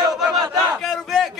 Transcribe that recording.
Vai matar. Quero ver.